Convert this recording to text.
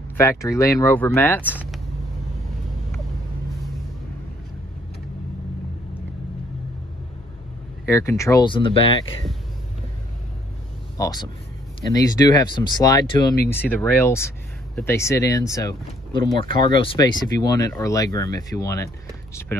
Factory Land Rover mats. Air controls in the back. Awesome. And these do have some slide to them. You can see the rails that they sit in, so a little more cargo space if you want it, or legroom if you want it, just depending.